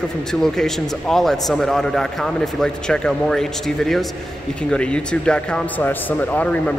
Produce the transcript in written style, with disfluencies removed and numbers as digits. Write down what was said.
From two locations, all at summitauto.com. And if you'd like to check out more HD videos, you can go to youtube.com/summitauto. Remember